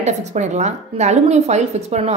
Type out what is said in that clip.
Fix பண்ணிடலாம். இந்த aluminium foil fix பண்ணணும்.